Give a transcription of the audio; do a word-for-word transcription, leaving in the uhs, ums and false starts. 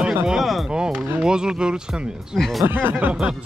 ხო, უაზროდ ბევრი ცხენია.